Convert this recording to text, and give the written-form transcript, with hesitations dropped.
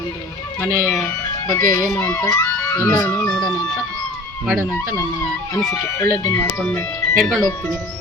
ಒಂದು ಮನೆಯ ಬಗ್ಗೆ ಏನು ಅಂತ ಎಲ್ಲನೂ ನೋಡೋಣ ಅಂತ, ಮಾಡೋಣ ಅಂತ ನನ್ನ ಅನಿಸಿಕೆ. ಒಳ್ಳೇದನ್ನು ಮಾಡ್ಕೊಂಡು ನಡ್ಕೊಂಡು ಹೋಗ್ತೀನಿ.